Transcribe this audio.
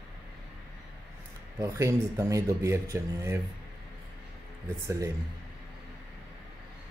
פרחים זה תמיד אובייקט שאני אוהב לצלם.